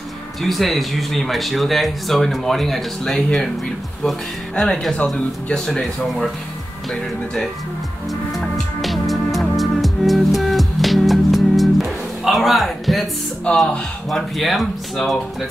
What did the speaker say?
Tuesday is usually my chill day, so in the morning I just lay here and read a book, and I guess I'll do yesterday's homework later in the day. Alright, it's 1 p.m., so let's